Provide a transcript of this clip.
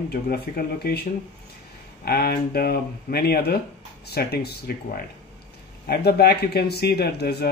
geographical location, and many other settings required. At the back you can see that there's a